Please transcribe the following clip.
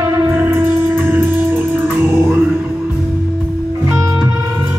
This is the droid.